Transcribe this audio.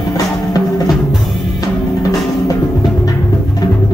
(no speech)